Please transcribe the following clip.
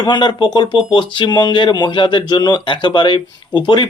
ভান্ডার প্রকল্প পশ্চিমবঙ্গের মহিলাদের জন্য একেবারে উপরি।